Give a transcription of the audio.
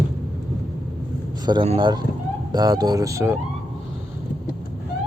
Fırınlar, daha doğrusu.